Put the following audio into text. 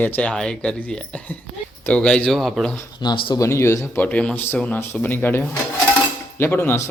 છે હાય કરી દે. તો ગાઈ, જો આપણો નાસ્તો બની ગયો છે. પટવે મસ્ત એવો નાસ્તો બની કાઢ્યો. લે પટુ, નાસ્તો.